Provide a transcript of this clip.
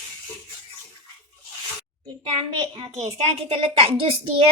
Kita ambil, okey, sekarang kita letak jus dia.